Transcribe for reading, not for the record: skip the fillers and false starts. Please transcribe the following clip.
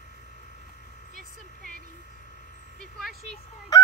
Just some petting before she starts.